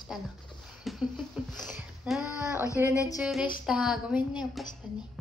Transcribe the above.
来たの。あー、お昼寝中でした。ごめんね、起こしたね。